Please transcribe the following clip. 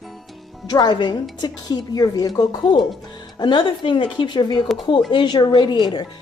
driving to keep your vehicle cool. Another thing that keeps your vehicle cool is your radiator.